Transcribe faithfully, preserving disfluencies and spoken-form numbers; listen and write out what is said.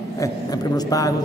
Eh, sempre prus pagu.